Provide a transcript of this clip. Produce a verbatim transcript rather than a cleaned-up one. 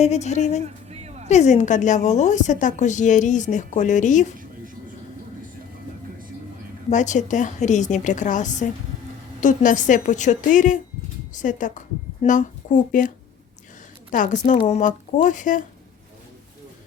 Гривень. Резинка для волосся також є різних кольорів. Бачите, різні прикраси. Тут на все по чотири, все так на купі. Так, знову МакКофе.